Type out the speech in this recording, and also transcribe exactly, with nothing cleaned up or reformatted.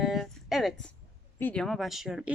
Evet, videoma başlıyorum.